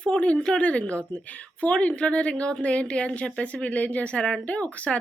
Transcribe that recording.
Phone ఇంట్లోనే ring అవుతుంది. Phone ఇంట్లోనే రింగ్ అవుతుంది ఏంటి అని చెప్పేసి వీళ్ళు ఏం చేశారంటే ఒకసారి.